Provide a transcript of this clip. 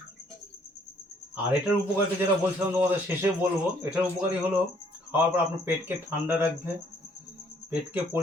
আর এটার উপকারিতা যেটা বলছিলাম তোমাদের শেষে বলবো, এটার উপকারী হলো খাওয়ার পর আপনার পেটকে ঠান্ডা রাখবে, পেটকে।